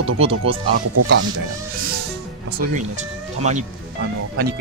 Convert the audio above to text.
どこどこ、あ、ここか、みたいな。まあ、そういうふうにね、ちょっとたまに、パニック。